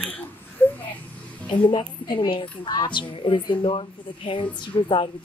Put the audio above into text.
In the Mexican-American culture, it is the norm for the parents to reside with